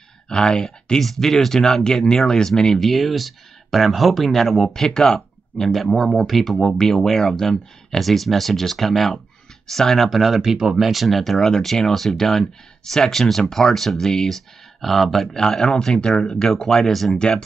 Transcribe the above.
These videos do not get nearly as many views, but I'm hoping that it will pick up and that more and more people will be aware of them as these messages come out. Sign up and other people have mentioned that there are other channels who've done sections and parts of these, but I don't think they go quite as in depth.